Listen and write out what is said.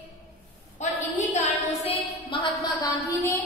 और इन्हीं कारणों से महात्मा गांधी ने।